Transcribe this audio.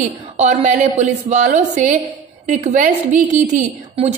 और मैंने पुलिस वालों से रिक्वेस्ट भी की थी। मुझे।